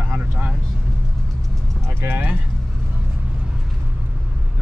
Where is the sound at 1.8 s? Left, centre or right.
Right.